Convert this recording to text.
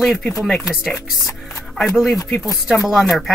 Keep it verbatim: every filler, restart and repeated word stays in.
Believe people make mistakes. I believe people stumble on their path.